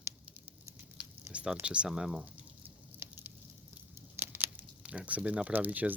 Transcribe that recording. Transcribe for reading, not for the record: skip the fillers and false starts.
Wystarczy samemu. Jak sobie naprawicie